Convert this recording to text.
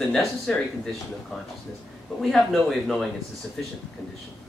A necessary condition of consciousness, but we have no way of knowing it's a sufficient condition.